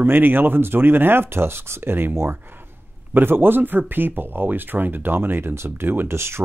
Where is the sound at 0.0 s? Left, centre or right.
Right.